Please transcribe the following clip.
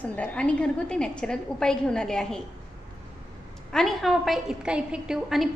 सुंदर आणि घरगुती नॅचरल उपाय घेऊन आले आहे आणि हा उपाय इतका इफेक्टिव्ह आणि